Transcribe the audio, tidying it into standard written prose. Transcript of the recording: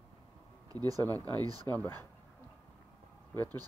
Ki desann jiskanba. Wè tout.